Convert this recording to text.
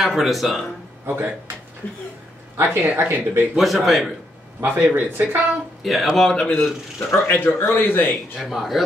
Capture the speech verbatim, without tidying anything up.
Sanford and Son. Okay. I can't. I can't debate. What's your favorite? My favorite sitcom? Yeah, about I mean, the, the, at your earliest age. At my earliest.